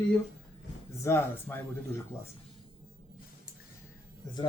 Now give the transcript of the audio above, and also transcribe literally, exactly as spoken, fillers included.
Зараз має бути дуже класно. Зразу.